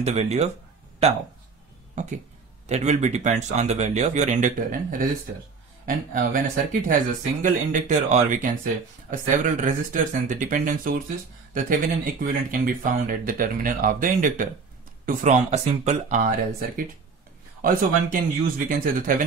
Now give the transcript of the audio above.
The value of tau. Okay, that will be depends on the value of your inductor and resistor. And when a circuit has a single inductor, or we can say a several resistors and the dependent sources, the Thevenin equivalent can be found at the terminal of the inductor to form a simple RL circuit. Also, one can use, we can say, the Thevenin